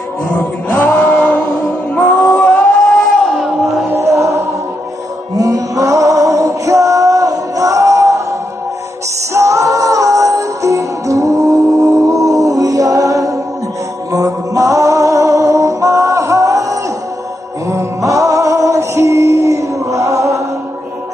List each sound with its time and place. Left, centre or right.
0.7 s music: left
2.0 s music: centre
2.3 s howl: left
3.9 s chant: right
5.3 s music: right